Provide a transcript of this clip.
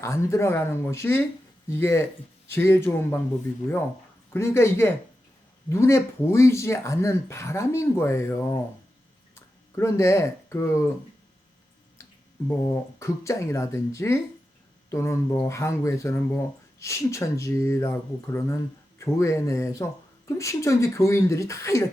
안 들어가는 것이 이게 제일 좋은 방법이고요. 그러니까 이게 눈에 보이지 않는 바람인 거예요. 그런데 그 뭐 극장이라든지 또는 뭐 한국에서는 뭐 신천지라고 그러는 교회 내에서 그럼 신천지 교인들이 다 이렇게.